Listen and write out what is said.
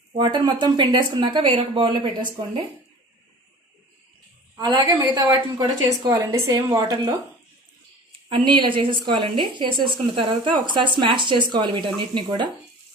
Water మొత్తం పిండేసుకున్నాక వేరొక బౌల్లో పెట్టేసుకోండి. అలాగే మిగతా వాటిని కూడా చేసుకోవాలండి. సేమ్ వాటర్లో అన్నీ ఇలా చేసేసుకోవాలండి. చేసేసుకున్న తర్వాత ఒకసారి స్మాష్ చేసుకోవాలి వీటన్నిటిని కూడా.